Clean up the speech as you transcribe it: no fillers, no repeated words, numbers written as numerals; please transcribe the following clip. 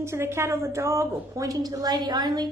To the cat or the dog, or pointing to the lady only.